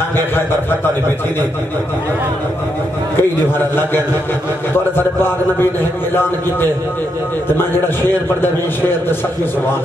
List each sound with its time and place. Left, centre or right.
3.2 s a man's voice: left